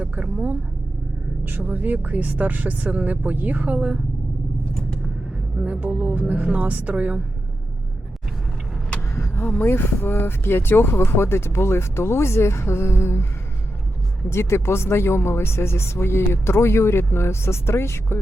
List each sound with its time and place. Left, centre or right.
0.0 s vehicle: right
1.5 s speech: right
5.6 s speech: right
9.3 s speech: left
14.3 s speech: left